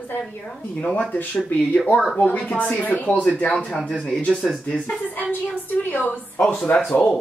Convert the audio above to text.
Does that have a year on it? You know what? There should be a year. Or, well, we can see if it calls it Downtown Disney. It just says Disney. This is MGM Studios. Oh, so that's old.